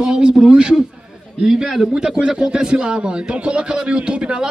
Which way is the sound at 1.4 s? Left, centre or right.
Centre.